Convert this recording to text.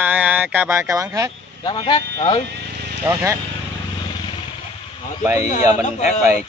Ca bán khác. Ca bán khác. Ừ. Ca bán khác. Bây giờ mình hát bài.